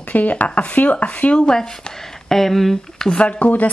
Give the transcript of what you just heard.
Okay, I feel with Virgo, this